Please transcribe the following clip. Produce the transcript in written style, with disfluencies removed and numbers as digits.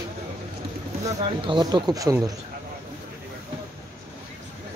কালারটা খুব সুন্দর।